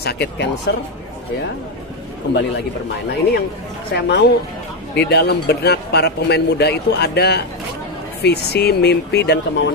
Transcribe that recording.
Sakit cancer, ya, kembali lagi bermain. Nah, ini yang saya mau di dalam benak para pemain muda itu ada visi, mimpi, dan kemauan.